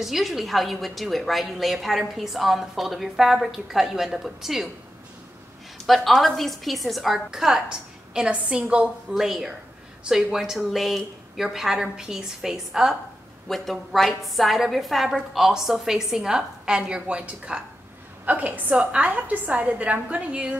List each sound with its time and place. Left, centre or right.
0.0 s a woman's voice: centre
5.8 s a woman's voice: centre